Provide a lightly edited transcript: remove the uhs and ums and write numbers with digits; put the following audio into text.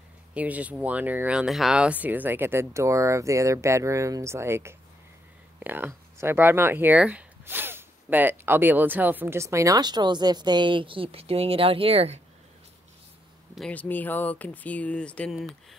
He was just wandering around the house. He was like at the door of the other bedrooms, like, yeah. So I brought him out here, but I'll be able to tell from just my nostrils if they keep doing it out here. There's Miho confused and